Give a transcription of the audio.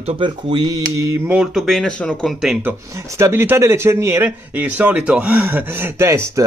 Per cui molto bene, sono contento. Stabilità delle cerniere, il solito test.